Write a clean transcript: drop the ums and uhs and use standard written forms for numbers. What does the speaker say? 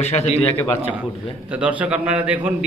সাথে দুই একে বাচ্চা ফুটবে। তো দর্শক আপনারা দেখুন।